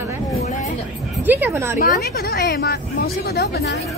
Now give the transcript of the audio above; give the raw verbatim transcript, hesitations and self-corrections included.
ये क्या बना रही हो? मामी को दो, ए मा, मौसी को दो बना।